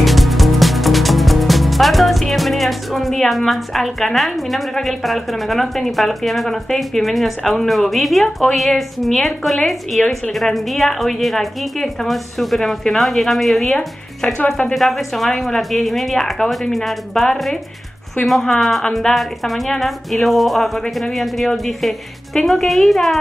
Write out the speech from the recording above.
Hola a todos y bienvenidos un día más al canal. Mi nombre es Raquel para los que no me conocen y para los que ya me conocéis, bienvenidos a un nuevo vídeo. Hoy es miércoles y hoy es el gran día. Hoy llega Kike, estamos súper emocionados, llega a mediodía, se ha hecho bastante tarde, son ahora mismo las 10:30, acabo de terminar barre. Fuimos a andar esta mañana y luego os acordáis que en el vídeo anterior dije, tengo que ir